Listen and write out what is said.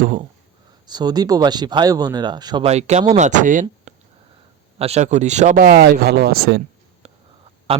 Saudi প্রবাসী ভাই বোনেরা সবাই কেমন আছেন? আশা করি সবাই ভালো আছেন।